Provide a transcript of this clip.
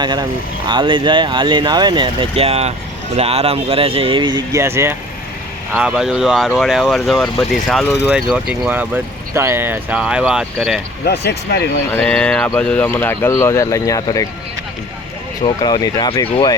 ખરા હાલી જાય, હાલીને આવે ને એટલે ત્યાં બધા આરામ કરે છે એવી જગ્યા છે. આ બાજુ જો આ રોડે અવર જવર બધી ચાલુ જ હોય, જોકિંગ વાળા બધા અહીંયા આવ્યા જ કરે. સિક્સ મારી. અને આ બાજુ તો અમારા ગલ્લો છે, એટલે અહીંયા થોડીક છોકરાઓની ટ્રાફિક હોય.